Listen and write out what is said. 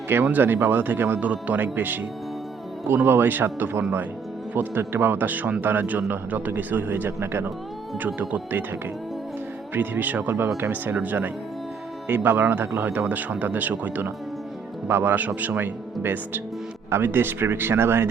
কেমন জানি বাবাদের থেকে আমাদের দূরত্ব অনেক বেশি। কোনো বাবাই স্বার্থপর নয়। প্রত্যেকটা বাবা তার সন্তানের জন্য যত কিছুই হয়ে যাক না কেন যুদ্ধ করতেই থাকে। পৃথিবীর সকল বাবাকে আমি স্যালুট জানাই। এই বাবারা না থাকলে হয়তো আমাদের সন্তানদের সুখ হইতো না। বাবারা সবসময় বেস্ট। আমি দেশপ্রেমিক সেনাবাহিনী।